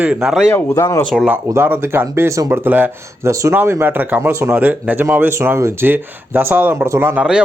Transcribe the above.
நிறைய உதாரணங்களை சொல்லலாம். உதாரணத்துக்கு அன்பேசும் படத்தில் இந்த சுனாமி மேட்ரை கமல் சொன்னார், நிஜமாவே சுனாமி வந்துச்சு. தசாவதாரம் படம் சொல்லலாம். நிறைய.